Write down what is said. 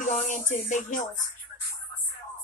Going into the big hills.